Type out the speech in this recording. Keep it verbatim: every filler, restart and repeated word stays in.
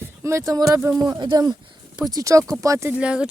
Ми там робимо, йдемо потічок копати для.